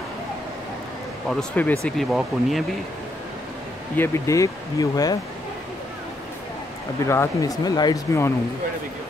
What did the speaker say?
और उस पर बेसिकली वॉक होनी है अभी। ये अभी डे व्यू है, अभी रात में इसमें लाइट्स भी ऑन होंगी।